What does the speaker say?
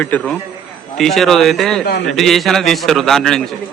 పెట్టిర్రు. తీసే రోజు అయితే ఎటు చేసినా తీస్తారు దాంట్లో నుంచి.